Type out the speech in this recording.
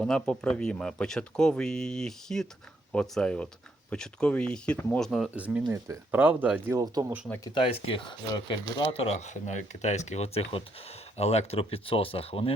Вона поправима. Початковий її хід, оцей от, початковий її хід можна змінити. Правда, діло в тому, що на китайських карбюраторах, на китайських оцих от електропідсосах, вони